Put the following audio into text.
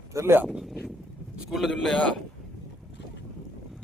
தெரியலையா? ஸ்கூலில் சொல்லையா?